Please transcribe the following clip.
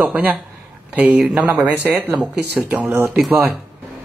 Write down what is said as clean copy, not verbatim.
Tục đó nha. Thì 5577 CS là một cái sự chọn lựa tuyệt vời.